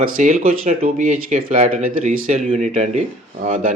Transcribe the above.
మనకు సేల్కి వచ్చిన 2 BHK flat అనేది రీసేల్ యూనిట్ అండి. దాని.